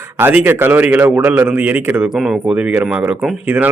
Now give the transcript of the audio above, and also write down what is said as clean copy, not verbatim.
அதிக கலோரிகளை உடல்ல இருந்து எரிக்கிறதுக்கும் நமக்கு உதவிகரமாக இருக்கும். இதனால்